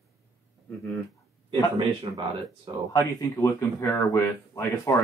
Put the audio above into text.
information about it. So how do you think it would compare with, like, as far